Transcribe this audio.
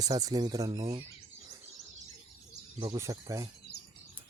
साचले मित्रांनो, बघू शकताय.